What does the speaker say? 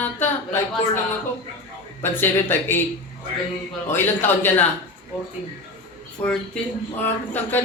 Ata. 5'4 lang ako. 5'7, 5'8. Ganun pa. O, ilang taon ka na? 14. 14. Maraming tangkad.